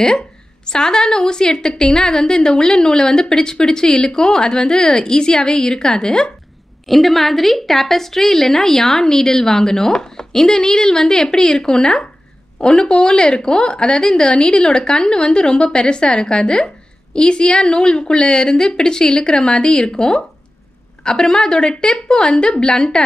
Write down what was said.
சாதாரண ஊசி எடுத்துக்கிட்டிங்கன்னா அது வந்து இந்த உள்ள நூலை வந்து பிடிச்சு பிடிச்சு இழுக்கும், அது வந்து ஈஸியாகவே இருக்காது. இந்த மாதிரி டேபஸ்ட்ரி இல்லைன்னா யான் நீடில் வாங்கணும். இந்த நீடில் வந்து எப்படி இருக்கும்னா ஒன்று போல் இருக்கும். அதாவது இந்த நீடிலோட கண் வந்து ரொம்ப பெருசாக இருக்காது, ஈஸியாக நூலுக்குள்ளே இருந்து பிடிச்சு இழுக்கிற மாதிரி இருக்கும். அப்புறமா அதோட டிப்பு வந்து பிளண்ட்டாக.